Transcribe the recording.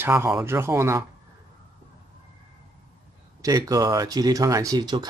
插好了之后呢，这个距离传感器就开。